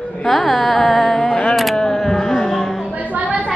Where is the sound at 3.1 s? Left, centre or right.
Right.